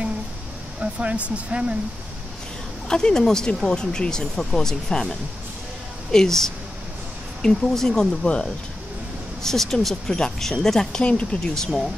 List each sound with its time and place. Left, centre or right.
0.7 s speech: right
2.9 s speech: centre
6.1 s speech: centre
11.5 s speech: centre